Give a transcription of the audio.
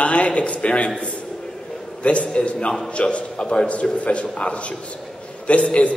My experience, this is not just about superficial attitudes. This is